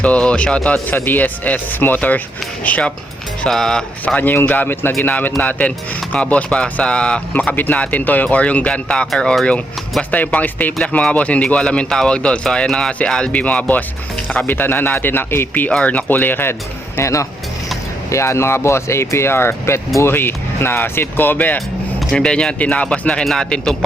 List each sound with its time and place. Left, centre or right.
0.0 s speech: centre
0.9 s speech: left
3.4 s speech: centre
4.0 s speech: left
5.0 s speech: left
7.5 s speech: left
14.5 s speech: left
17.0 s speech: left
22.1 s speech: centre